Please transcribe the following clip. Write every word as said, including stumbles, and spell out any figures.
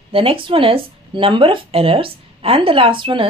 The next one is number of errors, and the last one